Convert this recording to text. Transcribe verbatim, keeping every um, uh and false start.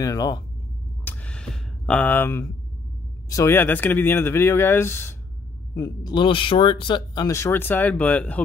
At all. Um, so yeah, that's gonna be the end of the video, guys. A little short on the short side, but hope.